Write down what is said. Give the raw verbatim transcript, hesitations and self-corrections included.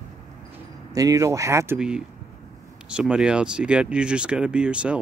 Then you don't have to be somebody else. You got, you just gotta be yourself.